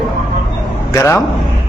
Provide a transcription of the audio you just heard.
গ্রাম?